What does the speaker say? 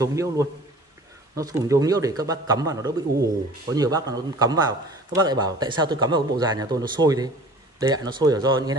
Chống nhiễu luôn. Nó dùng chống nhiễu để các bác cắm vào nó đỡ bị ù ù. Có nhiều bác là nó cắm vào, các bác lại bảo tại sao tôi cắm vào cái bộ già nhà tôi nó sôi thế. Đây ạ, nó sôi ở do như thế này.